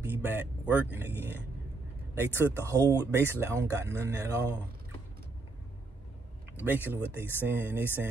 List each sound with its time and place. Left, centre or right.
0.0 s a sound: centre
2.1 s speech: centre
6.6 s speech: centre